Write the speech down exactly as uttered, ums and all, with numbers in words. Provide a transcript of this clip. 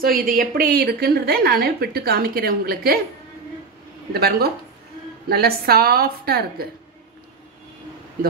So இது எப்படி இருக்குன்றதை நான் பிட்டு காமிக்கிறேன் உங்களுக்கு. இந்த பாருங்க, நல்லா சாஃப்டாக இருக்குது. இந்த.